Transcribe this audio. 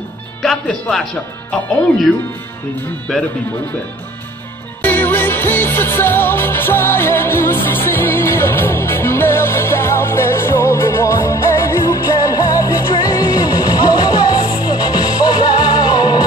Got this slasher, I own you, then you better be mo better. Repeats itself, try and you succeed. Never doubt that you're the one, and you can have your dream. You're the best around.